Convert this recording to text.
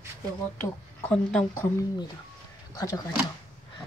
이것도 건담 검입니다. 가져가죠.